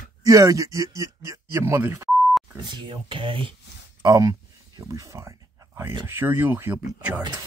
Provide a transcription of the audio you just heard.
Yeah, you motherfucker. Is he okay? He'll be fine. I assure you, he'll be just